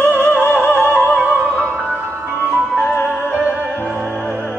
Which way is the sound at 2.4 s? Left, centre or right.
Right.